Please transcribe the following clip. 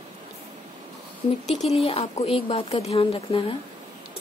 मिट्टी के लिए आपको एक बात का ध्यान रखना है।